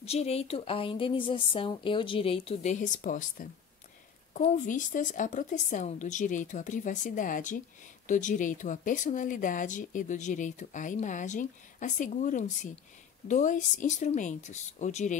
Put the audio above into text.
Direito à indenização e o direito de resposta. Com vistas à proteção do direito à privacidade, do direito à personalidade e do direito à imagem, asseguram-se dois instrumentos, o direito